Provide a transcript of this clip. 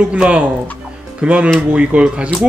그러구나. 그만 울고 이걸 가지고.